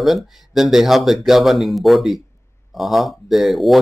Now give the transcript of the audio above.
Then they have the governing body, the